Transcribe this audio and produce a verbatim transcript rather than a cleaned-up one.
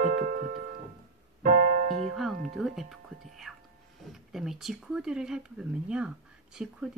F 코드. 이 화음도 F 코드예요. 그 다음에 G 코드를 살펴보면요. G 코드.